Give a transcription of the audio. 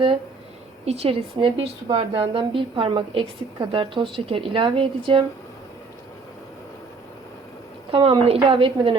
İçerisine bir su bardağından bir parmak eksik kadar toz şeker ilave edeceğim. Tamamını ilave etmeden